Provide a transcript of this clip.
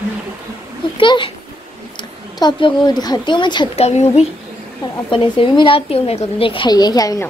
Okay, तो आप लोगों को दिखाती हूँ मैं छत का व्यू भी और अपने से भी मिलाती हूँ। मेरे को तो देखा ही है क्या ना।